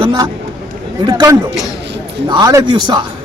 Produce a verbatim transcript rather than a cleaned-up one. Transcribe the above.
ಅದನ್ನು ಹಿಡ್ಕೊಂಡು ನಾಳೆ ದಿವಸ.